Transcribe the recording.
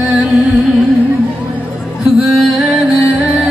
Δεν.